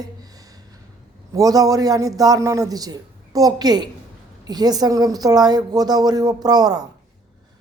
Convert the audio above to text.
गोदावरी आणि दारणा नदीचे टोके हे संगमस्थळ आहे गोदावरी व प्रवरा.